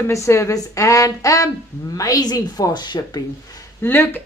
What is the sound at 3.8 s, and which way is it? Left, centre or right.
Speech, left.